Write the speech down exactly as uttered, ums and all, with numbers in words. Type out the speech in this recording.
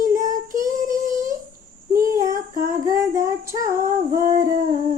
लकिरी निळ्या कागदाच्या वर.